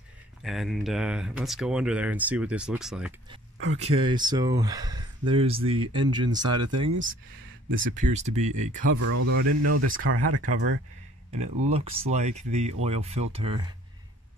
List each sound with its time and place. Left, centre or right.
0.4 s speech: centre
3.5 s speech: right
3.8 s speech: centre
6.5 s speech: right
7.8 s speech: right
8.9 s speech: right
9.5 s speech: right
11.7 s speech: right